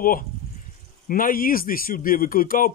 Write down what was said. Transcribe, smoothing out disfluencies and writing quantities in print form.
Наїзди сюди викликав.